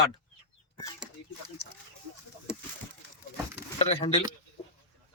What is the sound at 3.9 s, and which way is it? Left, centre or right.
Speech, centre.